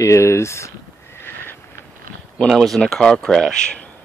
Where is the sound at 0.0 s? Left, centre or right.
Left.